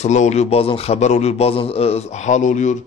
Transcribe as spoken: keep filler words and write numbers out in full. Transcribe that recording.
Sıla oluyor, bazen haber oluyor, bazen e, hal oluyor.